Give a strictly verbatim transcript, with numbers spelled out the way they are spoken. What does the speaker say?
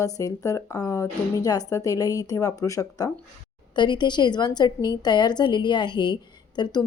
असेल तर तुम्ही जास्त तेलही इथे वापरू शकता. तर इथे शेजवान चटणी तयार झालेली आहे. तर तुम्ही.